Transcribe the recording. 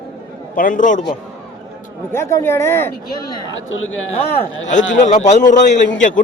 12 ரூபா கொடுப்போம். கேட்க வேண்டியானே. சொல்லுங்க. அதுக்கு மேல நான் 11 ரூபா இங்க.